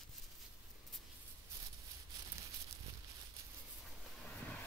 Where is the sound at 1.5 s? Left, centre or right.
Right.